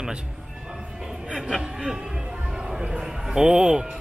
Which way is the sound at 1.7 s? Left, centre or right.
Centre.